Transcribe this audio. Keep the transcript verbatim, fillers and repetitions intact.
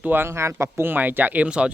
ตัวงานปรับปรุงใหม่จาก เอ็ม สอง.